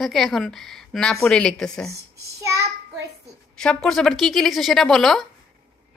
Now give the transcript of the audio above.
থাকে, এখন না পড়ে লিখতেছে। সব করছি। সব করছো, বাট কি কি লিখছো সেটা বলো।